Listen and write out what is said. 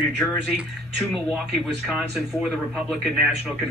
New Jersey to Milwaukee, Wisconsin for the Republican National Convention.